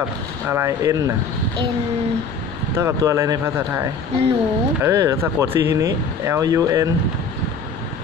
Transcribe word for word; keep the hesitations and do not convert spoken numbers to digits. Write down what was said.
อะไร N น่ะ N เท่ากับตัวอะไรในภาษาไทย หนู เออ สะกดสิทีนี้ L U N.